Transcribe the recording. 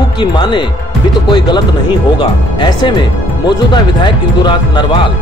की माने भी तो कोई गलत नहीं होगा। ऐसे में मौजूदा विधायक इंदुराज नरवाल